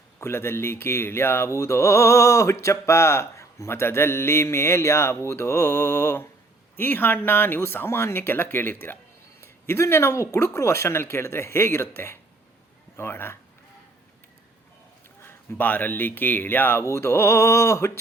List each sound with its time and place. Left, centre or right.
0.2 s speech: left
15.2 s speech: left